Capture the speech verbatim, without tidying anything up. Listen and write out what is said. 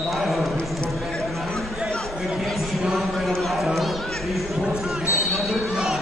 Idaho, please report to mat number nine. Mackenzie Donenfeld of Idaho, please report to mat number nine.